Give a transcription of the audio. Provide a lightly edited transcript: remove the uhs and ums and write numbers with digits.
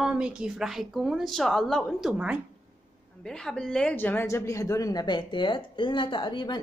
يومي كيف راح يكون ان شاء الله وأنتم معي. امبارحة بالليل جمال جاب لي هدول النباتات، قلنا تقريبا.